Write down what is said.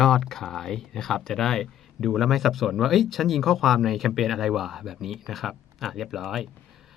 อดขายนะครับ จะได้ดูแล้วไม่สับสนว่าเอ้ยฉันยิงข้อความในแคมเปญอะไรวะแบบนี้นะครับ อ่ะเรียบร้อย